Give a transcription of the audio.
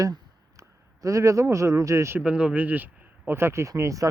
Wtedy wiadomo, że ludzie, jeśli będą wiedzieć o takich miejscach,